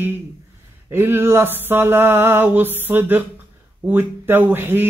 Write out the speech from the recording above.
إلا الصلاة والصدق والتوحيد.